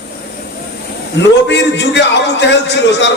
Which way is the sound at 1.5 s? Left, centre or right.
Left.